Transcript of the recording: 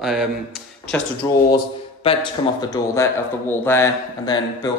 Chest of drawers, bed to come off the door there, of the wall there, and then built